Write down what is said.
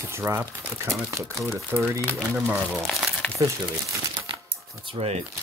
To drop the Comic Book Code Authority under Marvel, officially. That's right.